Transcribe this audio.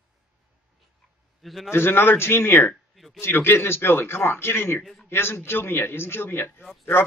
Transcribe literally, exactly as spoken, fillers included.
There's another team here. Cito, get in this building. Come on, get in here. He hasn't killed me yet. He hasn't killed me yet. They're up.